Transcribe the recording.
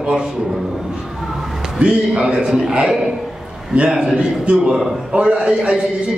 बस्छु भनेर दुई खालका चाहिँ आए यहाँ चाहिँ त्यो भयो। अब यो आइसकेपछि।